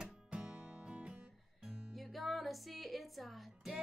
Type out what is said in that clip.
You're gonna see it's our